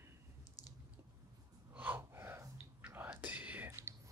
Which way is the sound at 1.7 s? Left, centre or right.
Right.